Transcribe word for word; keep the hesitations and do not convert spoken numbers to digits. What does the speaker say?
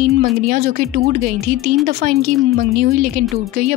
तीन मंगनियाँ जो कि टूट गई थी, तीन दफ़ा इनकी मंगनी हुई लेकिन टूट गई।